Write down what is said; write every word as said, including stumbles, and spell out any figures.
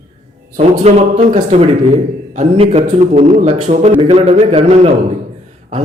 సంవత్సరం మొత్తం కష్టపడితే అన్ని ఖర్చులు పోను లక్ష రూపాయలు మిగలడమే గగనంగా ఉంది.